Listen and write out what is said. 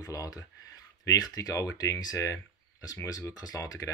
Aufladen. Wichtig allerdings, es muss wirklich ein Ladegerät.